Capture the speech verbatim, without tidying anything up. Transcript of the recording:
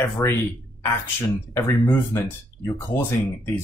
Every action, every movement, you're causing these